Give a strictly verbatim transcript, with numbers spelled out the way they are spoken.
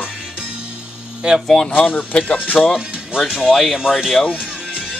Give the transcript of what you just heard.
F one hundred pickup truck, original A M radio.